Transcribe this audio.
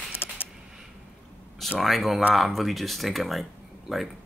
So I ain't gonna lie, I'm really just thinking like.